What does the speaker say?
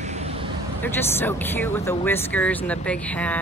They're just so cute with the whiskers and the big hat.